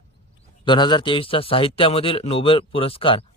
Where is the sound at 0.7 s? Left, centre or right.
Centre.